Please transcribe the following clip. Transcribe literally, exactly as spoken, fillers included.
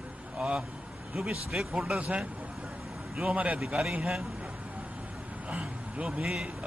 जो भी stake holders हैं, जो हमारे अधिकारी हैं, जो भी।